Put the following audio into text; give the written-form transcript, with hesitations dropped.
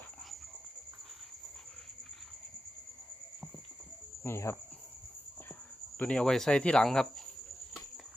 นี่ครับ ตัวนี้เอาไว้ใส่ที่หลังครับ